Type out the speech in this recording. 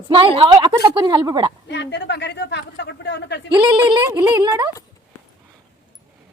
Smile. ಅಕ್ಕನ್ ತಪ್ಕೊ, ನೀನು ಹಲ್ ಬಿಡ್ಬೇಡ. ಇಲ್ಲಿ ಇಲ್ಲಿ ಇಲ್ಲಿ ಇಲ್ಲಿ ಇಲ್ಲಿ ನೋಡು.